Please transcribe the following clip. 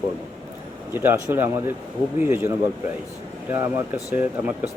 করব, যেটা আসলে আমাদের খুবই রিজনেবল প্রাইস। এটা আমার কাছ।